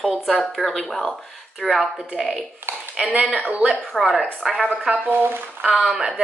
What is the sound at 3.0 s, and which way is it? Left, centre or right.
Speech, right.